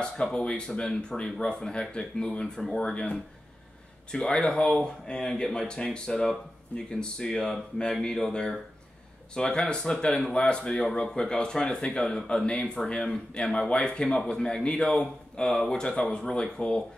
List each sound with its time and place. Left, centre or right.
0.0 s speech: centre